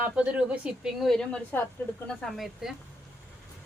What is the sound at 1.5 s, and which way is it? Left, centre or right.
Speech, left.